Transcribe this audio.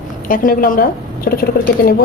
এখন এগুলো আমরা ছোট ছোট করে কেটে নেব।